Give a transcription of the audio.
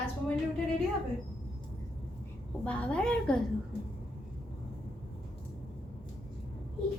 Last মোমেন্টে উঠে ready হবে। ও বাবার আর কতক্ষণ?